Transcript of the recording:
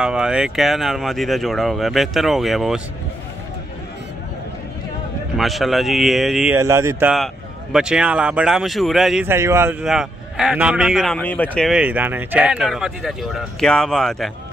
बात, एक है नर मादी का जोड़ा हो गया, बेहतर हो गया बॉस माशाल्लाह जी। ये जी अल्लाह दित्ता बच्चियां वाला बड़ा मशहूर है जी साहिवाल दा, नामी गिरामी बच्चे भेजदा ने। चेक करो, क्या बात है।